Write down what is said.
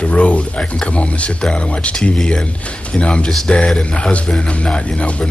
The road, I can come home and sit down and watch TV, and I'm just dad and the husband, and I'm not.